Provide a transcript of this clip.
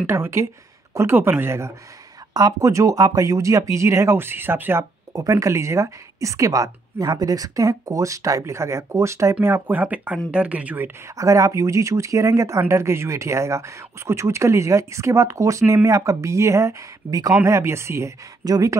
Inter होके खुल के ओपन हो जाएगा। आपको जो आपका यूजी या पीजी रहेगा उस हिसाब से आप ओपन कर लीजिएगा। इसके बाद यहाँ पे देख सकते हैं कोर्स टाइप लिखा गया है। कोर्स टाइप में आपको यहाँ पे अंडर ग्रेजुएट, अगर आप यूजी चूज किए रहेंगे तो अंडर ग्रेजुएट ही आएगा, उसको चूज कर लीजिएगा। इसके बाद कोर्स नेम में आपका बीए है, बीकॉम है या बीएससी है, जो भी।